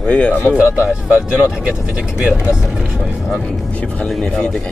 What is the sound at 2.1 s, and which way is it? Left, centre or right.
Speech, centre.